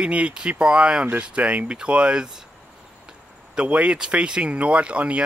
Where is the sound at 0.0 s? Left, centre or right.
Right.